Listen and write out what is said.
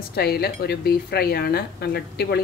Style ഒരു beef fry ആണ്. നല്ല അടിപൊളി.